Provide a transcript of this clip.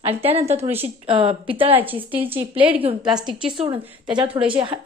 आणि त्यानंतर थोडीशी पितळाची स्टीलची प्लेट घेऊन प्लास्टिकची सोडून त्याच्यावर थोडेसे.